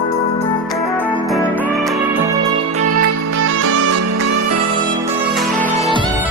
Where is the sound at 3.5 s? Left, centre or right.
Right.